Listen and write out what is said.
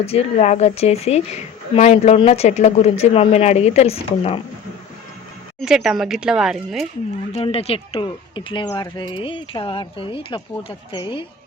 Vlog వచ్చేసి మా ఇంట్లో ఉన్న చెట్ల గురించి మమ్మీని అడిగి తెలుసుకుందాం. చెట్టు అమ్మ గిట్ల వారింది? దొండ చెట్టు ఇట్లే వారుతుంది, ఇట్లా వారుతుంది, ఇట్లా పూత వస్తుంది.